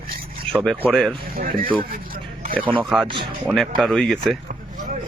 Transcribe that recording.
সবে করের, কিন্তু এখনো কাজ অনেকটা রয়ে গেছে।